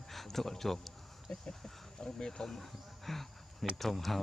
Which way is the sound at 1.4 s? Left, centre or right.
Left.